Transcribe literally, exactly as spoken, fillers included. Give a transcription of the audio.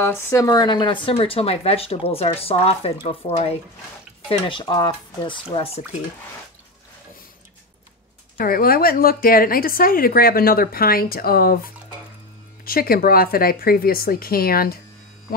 Simmer, and I'm gonna simmer till my vegetables are softened before I finish off this recipe. All right, well, I went and looked at it, and I decided to grab another pint of chicken broth that I previously canned.